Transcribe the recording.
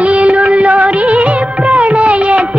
പ്രണയ.